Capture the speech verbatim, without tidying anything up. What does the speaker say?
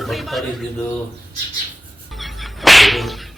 ભટકાડી દીધો.